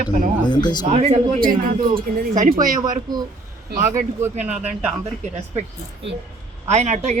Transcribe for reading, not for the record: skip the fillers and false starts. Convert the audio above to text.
మాగంటి గోపీనాథ్ చనిపోయే వరకు మాగంటి గోపీనాథ్ అంటే అందరికీ రెస్పెక్ట్. ఆయన అట్టగే.